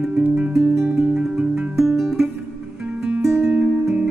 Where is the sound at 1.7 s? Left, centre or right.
Centre.